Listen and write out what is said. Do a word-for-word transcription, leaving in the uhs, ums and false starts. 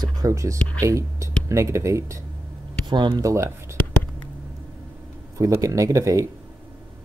Approaches eight, negative eight, from the left. If we look at negative eight,